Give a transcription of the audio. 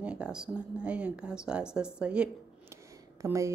Ga su nan na yanka su a tsatsaye kamar.